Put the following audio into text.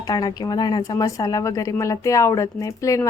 वाटाणा किंवा धाण्याचा मसाला वगैरे मला ते आवडत नाही. प्लेन.